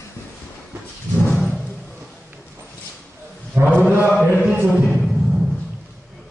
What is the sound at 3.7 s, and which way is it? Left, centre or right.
Chant, right.